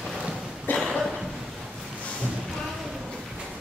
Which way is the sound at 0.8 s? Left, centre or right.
Centre.